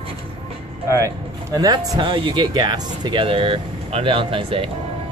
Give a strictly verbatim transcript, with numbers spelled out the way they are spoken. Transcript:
All right, and that's how you get gas together on Valentine's Day.